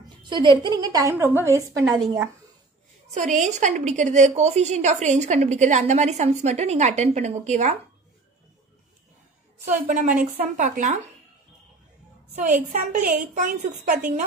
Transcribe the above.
So இதை எடுத்து நீங்கள் டைம் ரொம்ப வேஸ்ட் பண்ணாதீங்க. ஸோ ரேஞ்ச் கண்டுபிடிக்கிறது, coefficient of range கண்டுபிடிக்கிறது, அந்த மாதிரி சம்ஸ் மட்டும் நீங்கள் அட்டன் பண்ணுங்க, ஓகேவா? ஸோ இப்போ நம்ம நெக்ஸ்ட் சம் பார்க்கலாம். ஸோ எக்ஸாம்பிள் 8.6 பார்த்தீங்கன்னா.